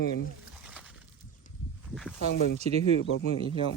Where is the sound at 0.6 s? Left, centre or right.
Centre.